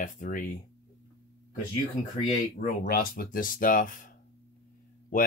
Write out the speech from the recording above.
F3, because you can create real rust with this stuff.